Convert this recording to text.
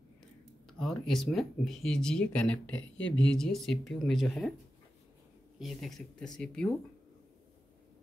और इसमें VGA connect है। ये VGA CPU में जो है, ये देख सकते हैं CPU।